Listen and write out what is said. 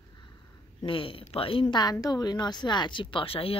Nè, bỏ in tan tu thì nó sẽ chỉ bỏ sợ.